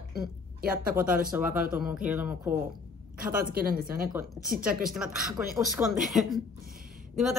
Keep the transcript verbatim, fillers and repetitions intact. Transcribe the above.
やったことある人はわかると思うけれども、こう片付けるんですよね。こうちっちゃくして、また箱に押し込んで、でまた。